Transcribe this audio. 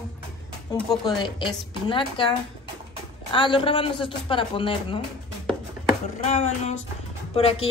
Un poco de espinaca. Ah, los rábanos estos para poner, ¿no? Los rábanos. Por aquí.